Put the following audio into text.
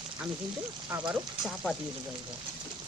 আমি কিন্তু আবারও চাপা দিয়ে দেবো একবার।